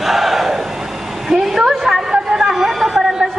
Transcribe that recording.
हिंदू शांततेत आहे तोपर्यंत.